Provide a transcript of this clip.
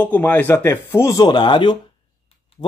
Pouco mais até fuso horário.